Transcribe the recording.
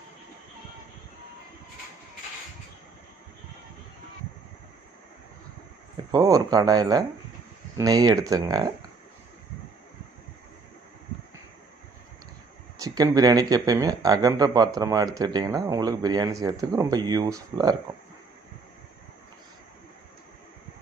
இப்போது ஒரு கடாயில் நெய் எடுத்துங்க. சிக்கன் பிரியாணிக்கு எப்பயுமே அகன்ற பாத்திரமாக எடுத்துக்கிட்டிங்கன்னா உங்களுக்கு பிரியாணி செய்கிறதுக்கு ரொம்ப யூஸ்ஃபுல்லாக இருக்கும்.